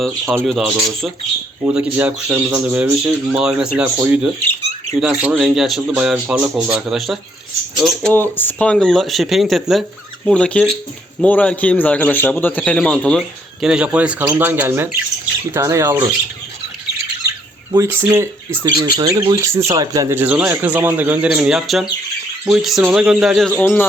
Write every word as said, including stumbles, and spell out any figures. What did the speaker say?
Parlıyor daha doğrusu. Buradaki diğer kuşlarımızdan da görebilirsiniz. Bu mavi mesela koyuydu. Tüyden sonra rengi açıldı. Bayağı bir parlak oldu arkadaşlar. O Spangle'la şey Painted'le buradaki mor erkeğimiz arkadaşlar. Bu da tepeli mantolu. Gene Japones kanından gelme bir tane yavru. Bu ikisini istediğini söyledi. Bu ikisini sahiplendireceğiz ona. Yakın zamanda gönderimini yapacağım. Bu ikisini ona göndereceğiz. Onun